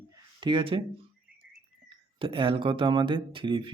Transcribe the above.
ঠিক আছে? তো এল কত আমাদের? 3 ফিট।